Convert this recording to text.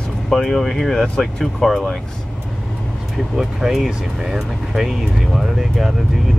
Buddy over here, that's like 2 car lengths. These people are crazy, man. They're crazy. Why do they gotta do